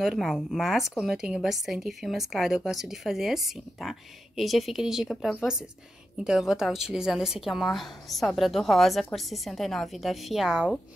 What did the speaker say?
Normal, mas como eu tenho bastante fio mesclado, eu gosto de fazer assim, tá? E aí já fica de dica pra vocês. Então, eu vou estar utilizando esse aqui, é uma sobra do rosa, cor 69 da Fial.